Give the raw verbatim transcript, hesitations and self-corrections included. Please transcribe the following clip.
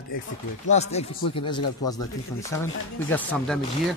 Earthquake. Last earthquake in Israel was nineteen twenty-seven. We got some damage here.